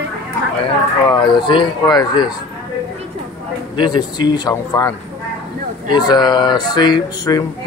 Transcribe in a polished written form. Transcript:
And, wow, you see, what is this? This is 豬腸粉. It's a shrimp.